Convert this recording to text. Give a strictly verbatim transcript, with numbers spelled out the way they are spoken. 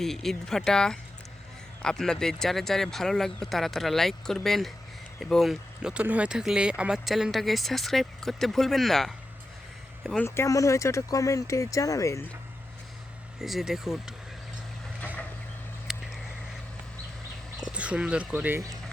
ইটভাটা। আপনাদের যারা যারা ভালো লাগবে তারা তারা লাইক করবেন এবং নতুন হয়ে থাকলে আমার চ্যানেলটাকে সাবস্ক্রাইব করতে ভুলবেন না এবং কেমন হয়েছে ওটা কমেন্টে জানাবেন। এই যে দেখুন কত সুন্দর করে।